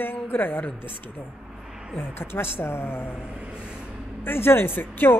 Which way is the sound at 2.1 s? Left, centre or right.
Left.